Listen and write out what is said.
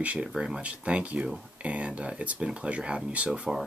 Appreciate it very much. Thank you, and it's been a pleasure having you so far.